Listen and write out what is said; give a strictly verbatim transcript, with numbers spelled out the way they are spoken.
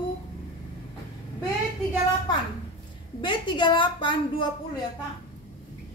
B tiga delapan. B tiga delapan dua puluh ya Kak.